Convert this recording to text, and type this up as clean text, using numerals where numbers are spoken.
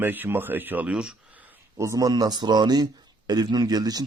Mek, mak eki alıyor. O zaman Nasrani elif nun geldiği için.